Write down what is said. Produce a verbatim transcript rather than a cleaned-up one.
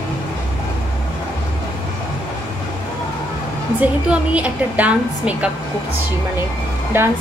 যেহেতু আমি একটা ডান্স মেকআপ করছি, মানে ডান্স।